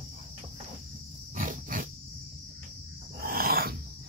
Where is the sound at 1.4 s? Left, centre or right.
Right.